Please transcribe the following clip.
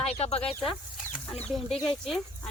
आहे का बघायचं आणि भेंडी घ्यायची.